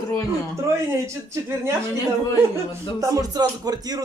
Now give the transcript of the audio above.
Тройня. Тройня и четверняшки. Мне там. Двойню. Там, может, сразу квартиру.